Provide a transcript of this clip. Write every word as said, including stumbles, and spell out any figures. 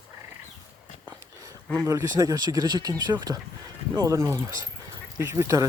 Onun bölgesine gerçi girecek kimse yok da. Ne olur ne olmaz. Hiçbir